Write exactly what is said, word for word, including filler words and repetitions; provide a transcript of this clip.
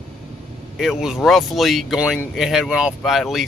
It was roughly going, it had went off by at least.